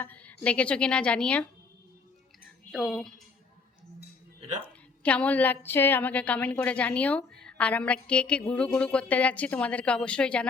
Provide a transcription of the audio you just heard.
দেখেছো কিনা জানিয়ে। তো কেমন লাগছে আমাকে কমেন্ট করে জানিও। আর আমরা কে কে ঘুরু ঘুরু করতে যাচ্ছি তোমাদেরকে অবশ্যই জানা।